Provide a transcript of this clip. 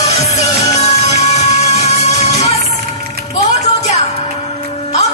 बस, बहुत हो गया। अब।